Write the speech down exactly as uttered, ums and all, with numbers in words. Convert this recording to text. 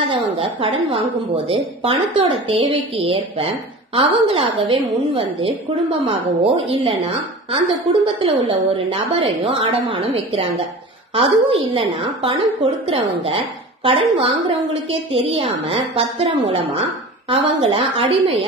இல்லாதவங்க கடன் வாங்கும்போது பணத்தோட தேவைக்கு ஏற்ப அவங்களாகவே முன் வந்து குடும்பமாகவோ இல்லனா அந்த குடும்பத்துல உள்ள ஒரு நபரையோ அடமானம் வைக்கிறாங்க. அதுவும் இல்லனா பணம் கொடுக்கறவங்க கடன் வாங்குறவங்களுக்கே தெரியாம பத்திரம் மூலமா அவங்கள அடிமையா.